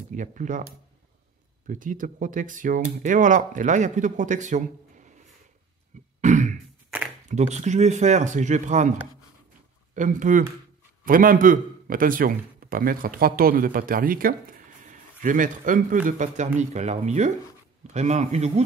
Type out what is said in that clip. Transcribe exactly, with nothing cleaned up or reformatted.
Il n'y a plus la petite protection. Et voilà, et là, il n'y a plus de protection. Donc ce que je vais faire, c'est que je vais prendre un peu, vraiment un peu, attention, ne faut pas mettre trois tonnes de pâte thermique. Je vais mettre un peu de pâte thermique là au milieu, vraiment une goutte.